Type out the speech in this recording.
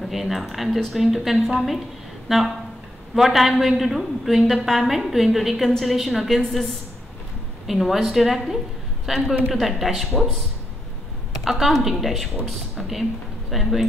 Okay, now I'm just going to confirm it. Now what I'm going to do, doing the payment, doing the reconciliation against this invoice directly. So I'm going to the dashboards, accounting dashboards. Okay, so I'm going